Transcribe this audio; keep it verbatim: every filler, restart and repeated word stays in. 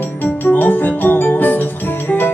Mon fait on se.